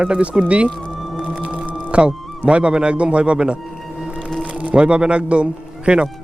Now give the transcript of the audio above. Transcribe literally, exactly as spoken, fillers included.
একটা বিস্কুট দিই, খাও, ভয় পাবে না, একদম ভয় পাবে না, ভয় পাবে না একদম, খেয়ে নাও।